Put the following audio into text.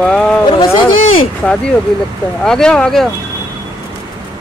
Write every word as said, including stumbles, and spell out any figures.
उर्वशी जी। शादी हो गई लगता है। आ गया आ गया।